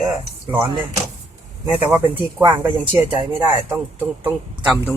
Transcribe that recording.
อหลอนเลย แม้แต่ว่าเป็นที่กว้างก็ยังเชื่อใจไม่ได้ ต้องจำตรง